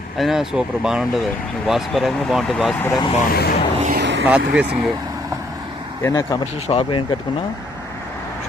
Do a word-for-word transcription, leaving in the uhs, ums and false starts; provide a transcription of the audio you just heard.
అయినా సూపర్ బాగుంటుంది. మీకు వాస్తు పరంగా బాగుంటుంది, వాస్తు పరంగా బాగుంటుంది. నార్త్ ఫేసింగ్ ఏమైనా కమర్షియల్ షాప్ ఏం కట్టుకున్నా.